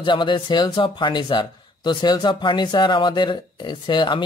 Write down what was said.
যে আমাদের sales of furniture, তো sales of furniture আমাদের আমি।